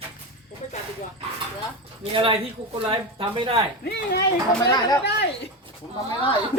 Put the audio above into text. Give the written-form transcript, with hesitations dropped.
ผมไม่ตัดดีกว่า มีอะไรที่กูโกไลฟ์ทำไม่ได้ นี่ไง ทำไม่ได้แล้ว ผมทำไม่ได้